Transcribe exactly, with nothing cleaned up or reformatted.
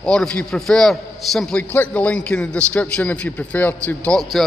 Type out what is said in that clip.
Or if you prefer, simply click the link in the description if you prefer to talk to us.